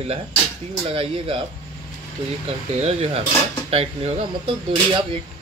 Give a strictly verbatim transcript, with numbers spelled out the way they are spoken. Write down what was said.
मिला है तो तीन लगाइएगा आप, तो ये कंटेनर जो है आपका टाइट नहीं होगा, मतलब दो ही आप एक।